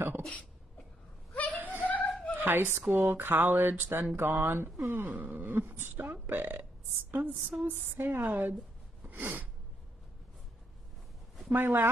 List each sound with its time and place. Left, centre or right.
1.3 s chuckle: left
1.6 s a sound: right
1.9 s chuckle: centre
2.3 s speech: right
5.4 s speech: right
7.1 s a sound: right
7.9 s speech: right
9.0 s sneeze: right
11.5 s speech: right